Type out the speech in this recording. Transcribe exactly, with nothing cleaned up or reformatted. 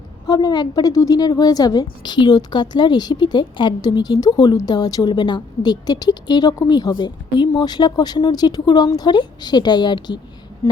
ভাবলাম একবারে দুদিনের হয়ে যাবে। ক্ষীরোদ কাতলা রেসিপিতে একদমই কিন্তু হলুদ দেওয়া চলবে না, দেখতে ঠিক এরকমই হবে। ওই মশলা কষানোর যেটুকু রং ধরে সেটাই আর কি।